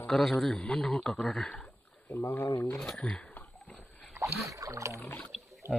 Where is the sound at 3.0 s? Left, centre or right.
Left.